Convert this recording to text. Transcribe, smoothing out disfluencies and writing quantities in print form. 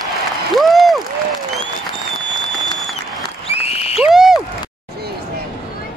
Woo! Woo!